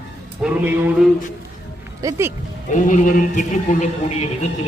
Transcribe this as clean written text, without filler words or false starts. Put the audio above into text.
பொறுமையோடு ரித்திக். ஒவ்வொருவரும் பெற்றுக்கொள்ளக்கூடிய விதத்தில்.